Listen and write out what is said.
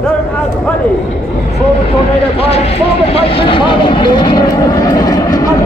Known as Buddy, former Tornado pilot, former Typhoon pilot.